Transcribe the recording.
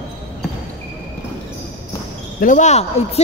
Dalawa, 8.